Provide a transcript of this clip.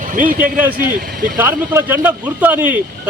మీదకి ఎగిరేసి ఈ కార్మికుల జెండా గుర్తు అని.